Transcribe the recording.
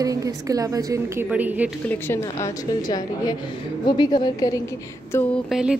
करेंगे। इसके अलावा जिनकी बड़ी हिट कलेक्शन आजकल जा रही है वो भी कवर करेंगे। तो पहले।